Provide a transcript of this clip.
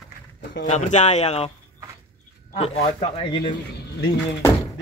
Nggak percaya kau. Ah, kocok kayak gini dingin.